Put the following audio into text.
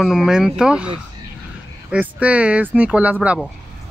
Monumento. Este es Nicolás Bravo.